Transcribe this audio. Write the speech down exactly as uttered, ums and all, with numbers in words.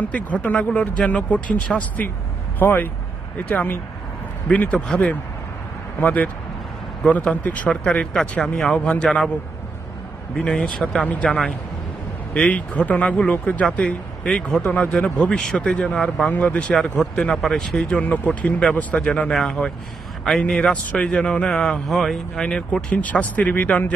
ঘটনাগুলোর যেন কঠিন শাস্তি হয়, এটা আমি বিনীতভাবে আমাদের গণতান্ত্রিক সরকারের কাছে আমি আহ্বান জানাবো। বিনয়ের সাথে আমি জানাই, এই ঘটনাগুলোকে যাতে এই ঘটনা যেন ভবিষ্যতে যেন আর বাংলাদেশে আর ঘটতে না পারে, সেই জন্য কঠিন ব্যবস্থা যেন নেওয়া হয়, আইনের আশ্রয় যেন নেওয়া হয়, আইনের কঠিন শাস্তির বিধান।